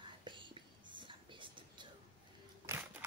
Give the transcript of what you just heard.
My babies, I missed them too.